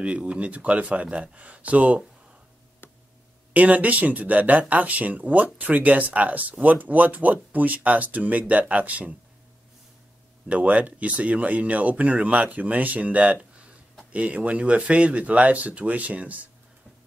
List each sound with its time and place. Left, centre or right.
0.0 s speech: right
2.8 s tick: left
3.5 s speech: right
10.5 s speech: right